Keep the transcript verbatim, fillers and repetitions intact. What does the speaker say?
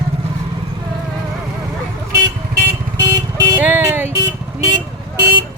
এই।